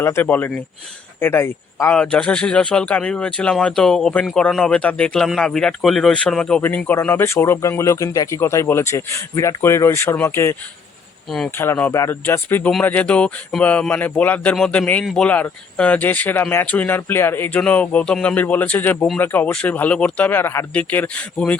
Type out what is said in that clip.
খেলাতে বলেনি, এটাই। আর যশস্বী জয়সওয়ালকে আমি ভেবেছিলাম হয়তো ওপেন করানো হবে, তা দেখলাম না, বিরাট কোহলি রোহিত শর্মাকে ওপেনিং করানো হবে। সৌরভ গাঙ্গুলিও কিন্তু একই কথাই বলেছে, বিরাট কোহলি রোহিত শর্মাকে খেলানো হবে। আর জসপ্রীত বুমরা যেহেতু মানে বোলারদের মধ্যে মেইন বোলার, যে সেরা match winner player, এই জন্য গৌতম গম্ভীর বলেছে যে বুমরাকে অবশ্যই ভালো করতে হবে। আর হার্দিকের ভূমিকা।